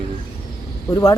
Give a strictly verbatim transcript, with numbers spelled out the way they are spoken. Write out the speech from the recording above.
ഒരുപാട്.